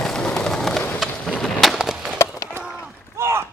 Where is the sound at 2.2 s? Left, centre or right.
Left.